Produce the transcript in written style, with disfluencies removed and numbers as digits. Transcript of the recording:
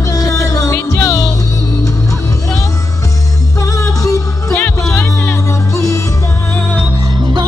Video. Bro. Bakit ka Yeah, picture sila. Nakita?